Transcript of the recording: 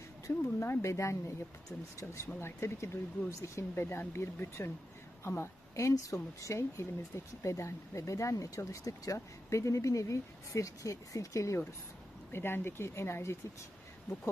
Tüm bunlar bedenle yaptığımız çalışmalar. Tabii ki duygu, zihin, beden bir bütün. Ama en somut şey elimizdeki beden ve bedenle çalıştıkça bedeni bir nevi silkeliyoruz. Bedendeki enerjetik bu